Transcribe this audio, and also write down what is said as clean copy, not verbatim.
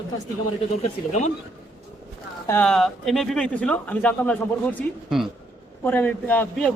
কাছ থেকে আমার এটা দরকার ছিল। কেমন এই মেয়ে বিবাহিত ছিল, আমি জানতাম না, সম্পর্ক করছি। পরে আমি বিয়ে।